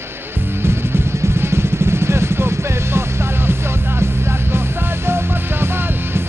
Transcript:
Escupimos a los chotas, la cosa no marcha mal.